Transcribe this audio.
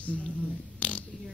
Once a year.